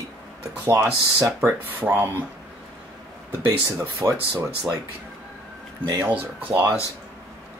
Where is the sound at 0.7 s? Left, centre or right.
Right.